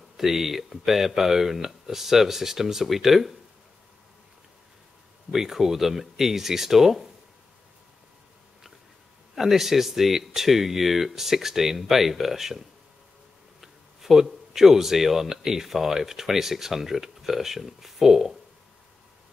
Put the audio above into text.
The bare bone server systems that we do. We call them EasyStore. And this is the 2U 16 bay version for dual Xeon E5 2600 version 4.